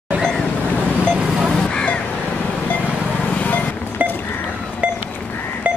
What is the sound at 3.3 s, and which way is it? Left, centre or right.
Vehicle, left.